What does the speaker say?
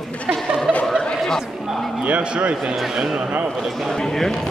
Yeah, sure I can. I don't know how, but I can be here.